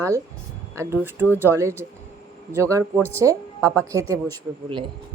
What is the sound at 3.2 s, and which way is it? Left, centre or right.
Speech, centre.